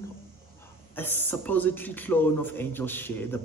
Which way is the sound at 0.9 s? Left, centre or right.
Centre.